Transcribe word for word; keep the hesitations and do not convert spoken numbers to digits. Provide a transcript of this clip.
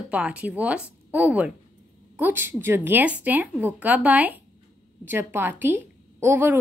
Party was over. कुछ जो guest हैं वो कब आए? जब पार्टी ओवर।